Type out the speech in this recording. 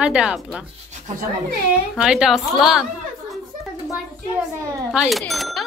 Hadi abla. Kaçamadım. Haydi aslan. Hadi başlayalım. Hayır.